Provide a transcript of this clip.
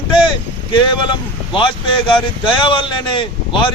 అంటే కేవలం వాజ్పేయి గారి దయ వల్లనే వారి.